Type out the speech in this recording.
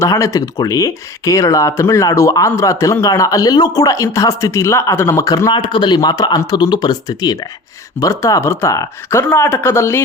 ಉದಾಹರಣೆ ತೆಗೆದುಕೊಳ್ಳಿ, ಕೇರಳ, ತಮಿಳುನಾಡು, ಆಂಧ್ರ, ತೆಲಂಗಾಣ ಅಲ್ಲೆಲ್ಲೂ ಕೂಡ ಇಂತಹ ಸ್ಥಿತಿ ಇಲ್ಲ. ಆದರೆ ನಮ್ಮ ಕರ್ನಾಟಕದಲ್ಲಿ ಮಾತ್ರ ಅಂಥದ್ದೊಂದು ಪರಿಸ್ಥಿತಿ ಇದೆ. ಬರ್ತಾ ಬರ್ತಾ ಕರ್ನಾಟಕದಲ್ಲಿ.